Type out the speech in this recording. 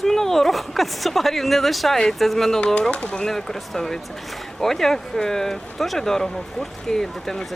З минулого року канцтоварів не лишається з минулого року, бо вони використовуються. Одяг теж дорого, куртки, дитина.